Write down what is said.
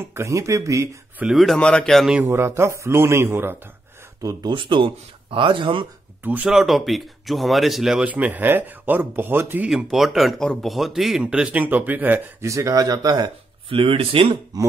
कहीं पे भी फ्लूइड हमारा क्या नहीं हो रहा था, फ्लो नहीं हो रहा था। तो दोस्तों आज हम दूसरा टॉपिक जो हमारे सिलेबस में है और बहुत ही इंपॉर्टेंट और बहुत ही इंटरेस्टिंग टॉपिक है, जिसे कहा जाता है फ्लूइड्स इन।